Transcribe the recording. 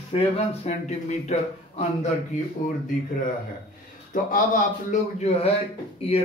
7 centimetre अंदर की ओर दिख रहा है। तो अब आप लोग जो है ये।